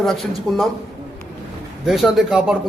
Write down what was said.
రక్షించుకుందాం, దేశాన్ని కాపాడుకుందాం.